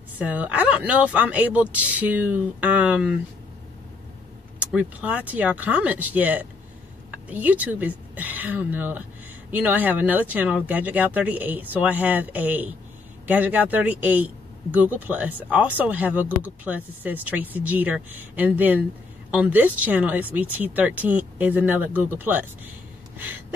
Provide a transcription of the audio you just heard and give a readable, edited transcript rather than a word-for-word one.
So I don't know if I'm able to reply to y'all comments yet. YouTube is, I don't know. You know, I have another channel, Gadget Gal 38. So I have a Gadget Gal 38 Google Plus. I also have a Google Plus that says Tracy Jeter. And then on this channel, XBT13 is another Google Plus.